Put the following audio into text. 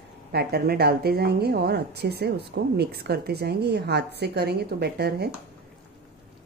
Batter में डालते जाएंगे और अच्छे से उसको मिक्स करते जाएंगे। ये हाथ से करेंगे तो बेटर है।